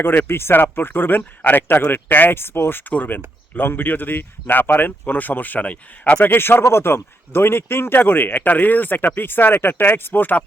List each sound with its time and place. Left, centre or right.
0.0 s a man's voice: left
6.3 s a man's voice: left